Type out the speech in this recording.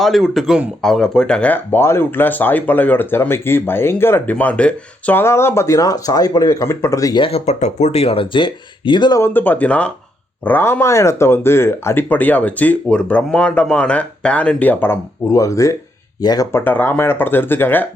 பாலிவுட்டுக்கும் அவங்க போயிட்டாங்க. பாலிவுட்டில் சாய் பல்லவியோட திறமைக்கு பயங்கர டிமாண்டு. ஸோ அதனால தான் பார்த்தீங்கன்னா சாய் பல்லவியை கமிட் பண்ணுறது ஏகப்பட்ட போட்டிகள் நடந்துச்சு. இதில் வந்து பார்த்தீங்கன்னா ராமாயணத்தை வந்து அடிப்படையாக வச்சு ஒரு பிரம்மாண்டமான பேன் இண்டியா படம் உருவாகுது. ஏகப்பட்ட ராமாயண படத்தை எடுத்துக்காங்க.